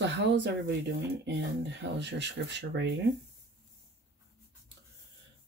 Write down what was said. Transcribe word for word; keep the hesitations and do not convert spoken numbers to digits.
So how is everybody doing, and how is your scripture reading?